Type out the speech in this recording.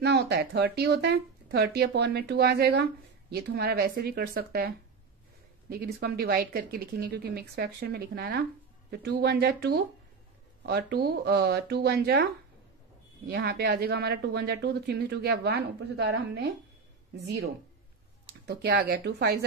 कितना होता है, 30 होता है, 30 अपॉन में 2 आ जाएगा। ये तो हमारा वैसे भी कर सकता है, लेकिन इसको हम डिवाइड करके लिखेंगे क्योंकि मिक्स फ्रैक्शन में लिखना है ना। तो 2 1 जा 2 और 2 1 जा, यहाँ पे आ जाएगा हमारा 2 1 जा 2, तो 3 में 2 गया 1, ऊपर से उतारा हमने 0, तो क्या आ गया 2 5।